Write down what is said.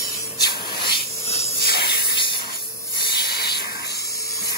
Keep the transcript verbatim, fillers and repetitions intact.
(no speech)